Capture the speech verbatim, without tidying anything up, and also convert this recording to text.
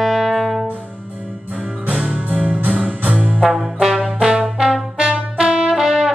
(no speech)